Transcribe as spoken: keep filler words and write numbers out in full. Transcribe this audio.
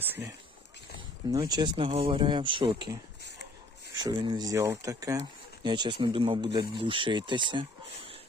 Ну, честно говоря, я в шокі, що він взяв таке. Я чесно думав, буде душитися.